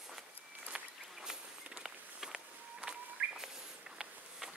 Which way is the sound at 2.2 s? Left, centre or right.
Centre.